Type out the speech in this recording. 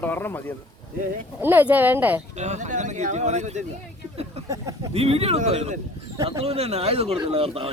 ഒരെണ്ണം മതിയെന്ന്. എന്നാ വെച്ചാ വേണ്ടേ? നീ വീഡിയോ എടുക്കുമായിരുന്നു. ശത്രുവിന് തന്നെ ആയുധം കൊടുത്തില്ല കർത്താവ്.